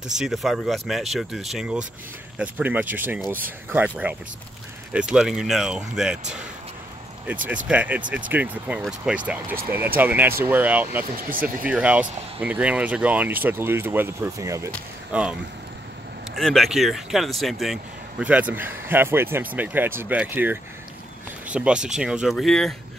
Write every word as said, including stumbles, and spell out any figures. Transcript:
To see the fiberglass mat show through the shingles, that's pretty much your shingles cry for help. It's, it's letting you know that it's, it's, it's, it's getting to the point where it's placed out. Just that, that's how they naturally wear out. Nothing specific to your house. When the granulars are gone, you start to lose the weatherproofing of it. Um, and then back here, kind of the same thing. We've had some halfway attempts to make patches back here. Some busted shingles over here.